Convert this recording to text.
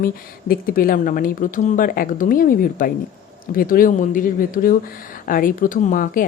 আমি দেখতে পেলাম না, মানে এই প্রথমবার একদমই আমি ভিড় পাইনি ভেতরেও, মন্দিরের ভেতরেও। আর এই প্রথম মাকে।